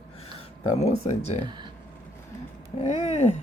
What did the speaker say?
다 먹었어, 이제. 에이.